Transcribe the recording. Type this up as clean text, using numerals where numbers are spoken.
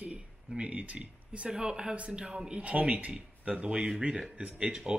What do you mean ET? You said house into home ET. Home ET. The way you read it is H-O-M-E-T.